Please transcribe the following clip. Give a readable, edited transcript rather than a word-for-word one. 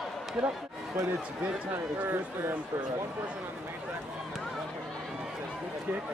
Get up. But it's good time. It's good for them for one person on the main track. Good kick.